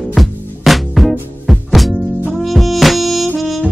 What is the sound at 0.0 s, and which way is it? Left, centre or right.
Music, centre.